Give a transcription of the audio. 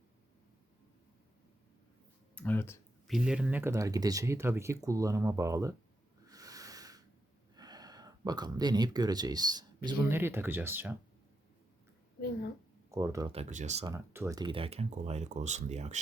Evet. Pillerin ne kadar gideceği tabii ki kullanıma bağlı. Bakalım deneyip göreceğiz. Biz bunu nereye takacağız Can? Bilmiyorum. Koridora takacağız sana tuvalete giderken kolaylık olsun diye akşam.